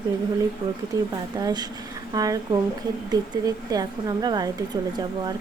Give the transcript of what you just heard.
বের হলেই প্রকৃতির বাতাস আর গম ক্ষেত দেখতে দেখতে এখন আমরা বাড়িতে চলে যাব। আর।